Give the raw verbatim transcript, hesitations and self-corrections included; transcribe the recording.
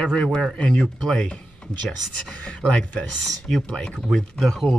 Everywhere, and you play just like this. You play with the whole.